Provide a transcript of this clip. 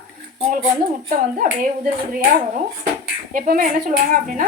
உங்களுக்கு வந்து முட்டை வந்து அப்படியே உதிரி உதிரியாக வரும். எப்போவுமே என்ன சொல்லுவாங்க அப்படின்னா,